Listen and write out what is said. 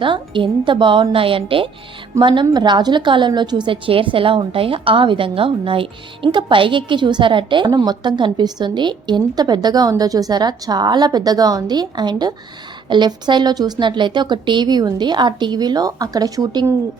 ఎంత బాగున్నాయంటే మనం రాజుల కాలంలో చూసే చైర్స్ ఎలా ఉంటాయో ఆ విధంగా ఉన్నాయి. ఇంకా పైకెక్కి చూసారంటే మనం మొత్తం కనిపిస్తుంది. ఎంత పెద్దగా ఉందో చూసారా, చాలా పెద్దగా ఉంది. అండ్ లెఫ్ట్ సైడ్లో చూసినట్లయితే ఒక టీవీ ఉంది. ఆ టీవీలో అక్కడ షూటింగ్.